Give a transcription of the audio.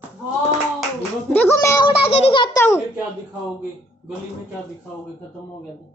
देखो, मैं उड़ा के दिखाता हूँ। फिर क्या दिखाओगे गली में, क्या दिखाओगे? खत्म हो गया।